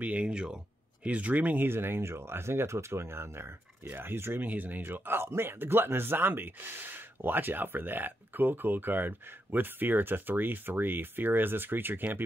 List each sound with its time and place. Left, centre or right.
0.0 s speech: right
4.4 s speech: right